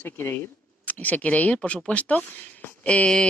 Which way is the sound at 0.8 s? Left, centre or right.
Left.